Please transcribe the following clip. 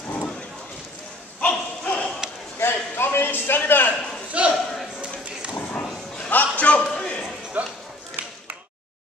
Okay, Tommy, steady man. Sir. Mark Chung.